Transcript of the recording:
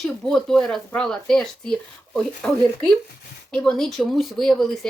Бо той раз брала теж ці огірки, і вони чомусь виявилися.